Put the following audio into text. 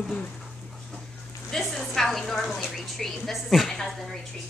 This is how we normally retrieve. This is how my husband retrieves.